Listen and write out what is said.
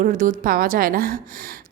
গরুর দুধ পাওয়া যায় না।